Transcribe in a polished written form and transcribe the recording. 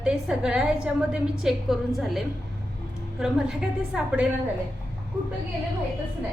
ते सगळ्या ह्याच्यामध्ये मी चेक करून झाले, खरं मला काय ते सापडेना झाले, कुठं गेले माहीतच नाही.